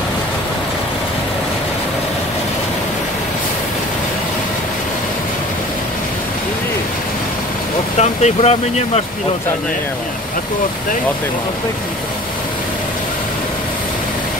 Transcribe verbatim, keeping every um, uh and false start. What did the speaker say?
Od tamtej bramy nie masz pilota, Od tamtej nie? Nie ma. A tu od tej? Od tej ma. Od tej.